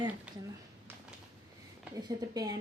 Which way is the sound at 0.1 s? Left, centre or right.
Centre.